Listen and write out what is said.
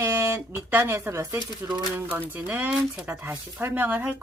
밑단에서 몇 cm 들어오는 건지는 제가 다시 설명을 할